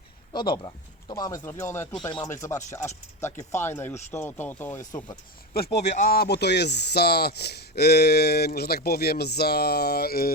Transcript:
No dobra, to mamy zrobione. Tutaj mamy, zobaczcie, aż takie fajne już, to jest super. Ktoś powie, a bo to jest za, że tak powiem, za.